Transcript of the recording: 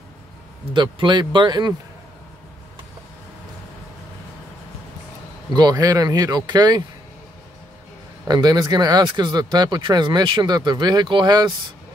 The play button. Go ahead and hit OK. And then it's gonna ask us the type of transmission that the vehicle has.